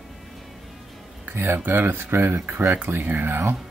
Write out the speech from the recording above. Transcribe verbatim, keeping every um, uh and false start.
Okay, I've got it threaded correctly here now.